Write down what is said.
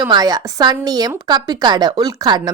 Sunny M Kappikkad ഉദ്ഘാടനം.